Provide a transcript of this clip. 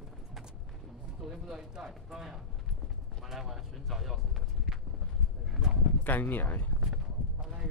昨天不知道一带。对呀，我们来玩寻找钥匙游戏。干你娘！